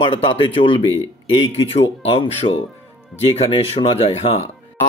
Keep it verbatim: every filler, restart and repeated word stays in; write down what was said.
তাতে চলবে এই কিছু অংশ যেখানে শোনা যায়, হ্যাঁ।